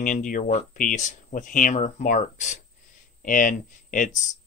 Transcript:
Into your workpiece with hammer marks, and it's